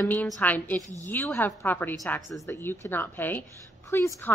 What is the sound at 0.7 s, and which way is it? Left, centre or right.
Speech, centre.